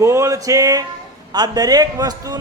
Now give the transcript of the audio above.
ગોળ છે. આ દરેક વસ્તુ.